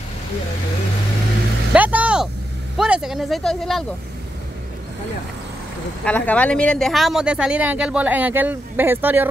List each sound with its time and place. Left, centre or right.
1.7 s vehicle: centre
2.8 s speech: centre
6.0 s speech: centre